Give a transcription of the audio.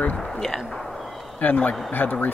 Yeah. And like had to